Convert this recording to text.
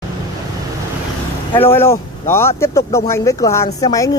Hello hello. Đó, tiếp tục đồng hành với cửa hàng xe máy.